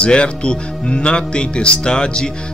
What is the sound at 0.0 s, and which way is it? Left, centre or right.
Speech, left.